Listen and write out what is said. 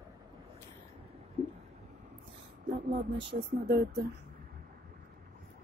Ну, ладно, сейчас надо это.